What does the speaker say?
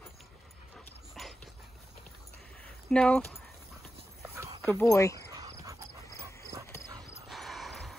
No. Good boy.